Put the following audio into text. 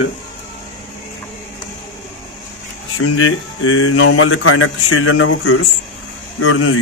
Şimdi normalde kaynak şeylerine bakıyoruz. Gördüğünüz